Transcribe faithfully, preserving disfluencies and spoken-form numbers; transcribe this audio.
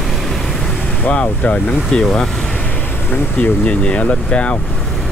Wow, trời nắng chiều ha. Nắng chiều nhẹ nhẹ lên cao.